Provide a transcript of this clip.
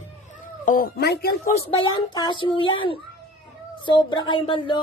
Oh, Michael Kors ba yan? Casio yan. Sobra kayo manlo.